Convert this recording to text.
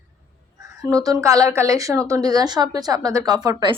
নতুন colour collection, নতুন design, সব কিছু আপনাদেরকে অফার প্রাইস।